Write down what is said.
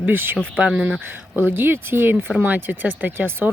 Більш чим впевнена, володіють цією інформацією. Це стаття 40.